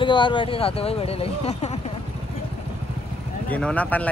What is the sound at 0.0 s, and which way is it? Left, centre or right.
Speech, centre.